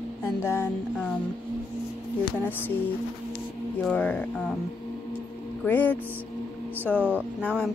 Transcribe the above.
And then you're gonna see your grids. So now I'm